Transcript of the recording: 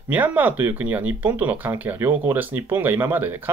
ミャンマーという国は日本との関係が良好です。日本が今までね、